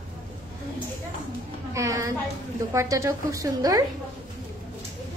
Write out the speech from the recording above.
And দোপাট্টাটাও খুব সুন্দর।